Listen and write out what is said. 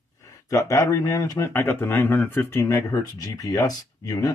Got battery management. I got the 915 megahertz GPS unit.